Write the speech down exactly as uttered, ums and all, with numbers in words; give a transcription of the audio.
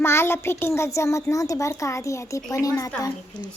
मला फिटिंगच जमत नव्हती बरं का आधी आधी पण आहे ना आता.